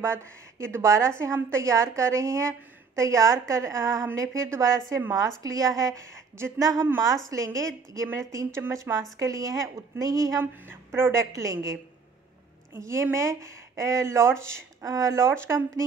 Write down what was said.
बाद ये दोबारा से हम तैयार कर रहे हैं। तैयार कर हमने फिर दोबारा से मास्क लिया है। जितना हम मास्क लेंगे, ये मैंने 3 चम्मच मास्क के लिए हैं, उतने ही हम प्रोडक्ट लेंगे। ये मैं लॉर्च कंपनी।